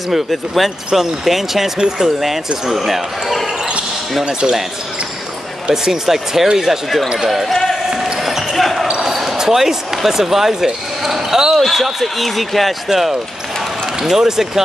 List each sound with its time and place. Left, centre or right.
0.1 s speech: centre
4.2 s speech: centre
5.7 s speech: centre
8.0 s basketball bounce: centre
9.0 s speech: centre
11.6 s speech: centre